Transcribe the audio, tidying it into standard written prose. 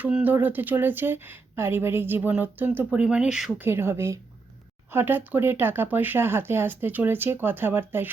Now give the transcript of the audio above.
সুন্দর হতে চলেছে। পারিবারিক জীবন অত্যন্ত পরিমাণে সুখের হবে। হঠাৎ করে টাকা পয়সা হাতে আসতে চলেছে। কথাবার্তায়।